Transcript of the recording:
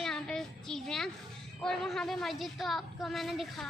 यहाँ पे चीज़ें हैं और वहाँ पे मस्जिद तो आपको मैंने दिखा।